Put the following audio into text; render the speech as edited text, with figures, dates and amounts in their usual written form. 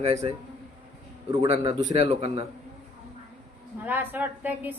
सांगायचं आहे रुग्णांना, दुसऱ्या लोकांना? मला असं वाटतं की.